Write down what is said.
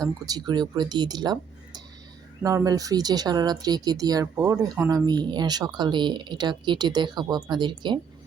কুচি করে উপরে দিয়ে দিলাম। নর্মাল ফ্রিজে সারা রাত রেখে দেওয়ার পর এখন আমি সকালে এটা কেটে দেখাবো আপনাদেরকে।